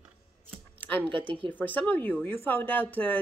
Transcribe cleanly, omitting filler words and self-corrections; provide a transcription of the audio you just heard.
I'm getting here for some of you. You found out